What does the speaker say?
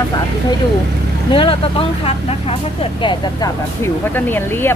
สาธิตให้ดู เนื้อเราจะต้องคัดนะคะ ถ้าเกิดแก่จัดๆแบบผิวเขาจะเนียนเรียบ